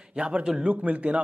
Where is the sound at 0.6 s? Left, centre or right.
Right.